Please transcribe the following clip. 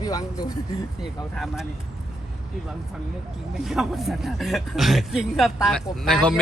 พี่หวังดูนี่เขาถามมานี่ พี่หวังฟังมุกจริงไหมครับ จริงครับตากบ ในคอม